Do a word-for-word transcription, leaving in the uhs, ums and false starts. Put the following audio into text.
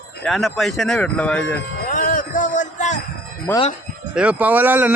यांना पैसे नाही भेटलं पाहिजे. मग हे पावाला आलं.